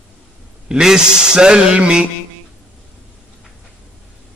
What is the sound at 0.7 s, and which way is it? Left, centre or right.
Speech, centre.